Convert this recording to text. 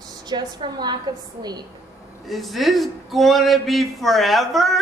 It's just from lack of sleep. Is this going to be forever?